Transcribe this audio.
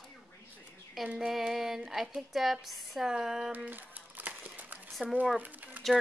And then I picked up some more journal.